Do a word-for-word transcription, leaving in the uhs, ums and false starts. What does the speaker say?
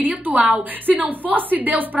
Espiritual. Se não fosse Deus para